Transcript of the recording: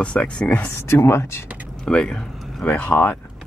Sexiness too much? Are they hot?